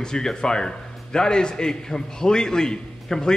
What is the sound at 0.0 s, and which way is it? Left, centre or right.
A man's voice, centre.